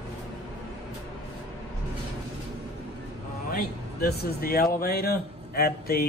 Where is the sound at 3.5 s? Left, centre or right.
Left.